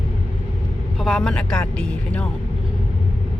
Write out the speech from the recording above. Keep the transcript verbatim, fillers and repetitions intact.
เพราะว่ามันอากาศดีพี่น้อง